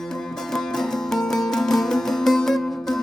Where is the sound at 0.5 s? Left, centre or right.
Centre.